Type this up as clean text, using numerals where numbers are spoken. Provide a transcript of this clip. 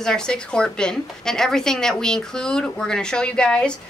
This is our 6-quart bin, and everything that we include, we're going to show you guys.